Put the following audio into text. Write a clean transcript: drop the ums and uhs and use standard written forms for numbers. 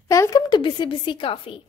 Welcome to Busy Busy Coffee.